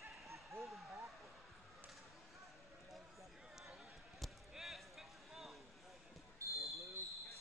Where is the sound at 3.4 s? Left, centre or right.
Centre.